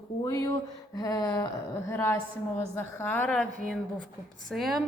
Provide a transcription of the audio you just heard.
Рукою Герасимова Захара, він був купцем.